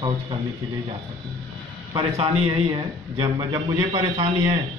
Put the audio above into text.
शौच करने के लिए जा सकें। परेशानी यही है, जब मुझे परेशानी है।